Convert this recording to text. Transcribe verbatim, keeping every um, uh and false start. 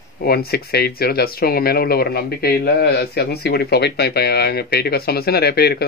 One six eight zero. Just உங்கள் மேலே உள்ள ஒரு நம்பிக்கையில் அதுவும் சிஓடி ப்ரொவைட் பண்ணிப்பாங்க. எங்கள் பெய்டு கஸ்டமர்ஸும் நிறைய பேர் இருக்க.